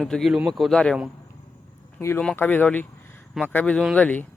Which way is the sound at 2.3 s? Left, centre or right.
Left.